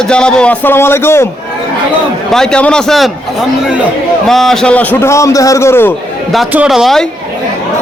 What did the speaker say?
জানাবো। আসসালামু আলাইকুম ভাই, কেমন আছেন? আলহামদুলিল্লাহ। মাশাআল্লাহ, সুঠাম দেহের গরু। দাঁত কটা ভাই?